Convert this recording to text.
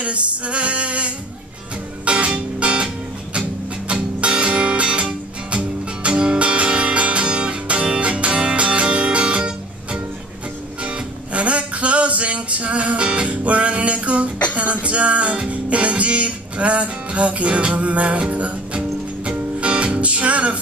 To say. And at closing time, we're a nickel and a dime in the deep back pocket of America. Trying to